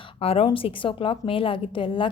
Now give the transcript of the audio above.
Around 6 ಓ clock ಮೇಲಾಗಿತ್ತು ಎಲ್ಲ.